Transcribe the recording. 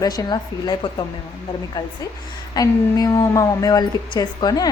సెలబ్రేషన్లా feel అయిపోతాం మేము అందరం కలిసి. అండ్ మేము మా మమ్మీ వాళ్ళు పిక్ చేసుకొని.